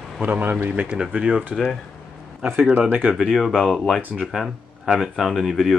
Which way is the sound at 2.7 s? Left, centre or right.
Right.